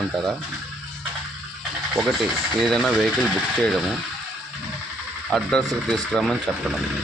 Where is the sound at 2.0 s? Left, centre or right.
Centre.